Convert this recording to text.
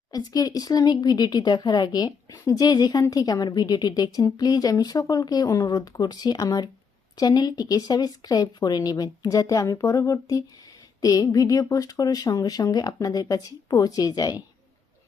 আজকের ইসলামিক ভিডিওটি দেখার আগে যে যেখান থেকে আমার ভিডিওটি দেখছেন, প্লিজ আমি সকলকে অনুরোধ করছি আমার চ্যানেলটিকে সাবস্ক্রাইব করে নেবেন, যাতে আমি পরবর্তীতে ভিডিও পোস্ট করার সঙ্গে সঙ্গে আপনাদের কাছে পৌঁছে যায়।